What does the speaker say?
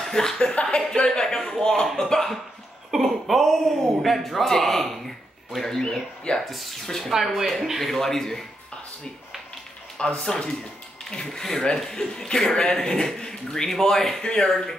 I tried back up the wall. Oh, that drop. Dang. Wait, are you red? Yeah. Just switch I win. Make it a lot easier. Oh, sweet. Oh, this is so much easier. Come here, red. Come here, red. Greeny boy. Come here.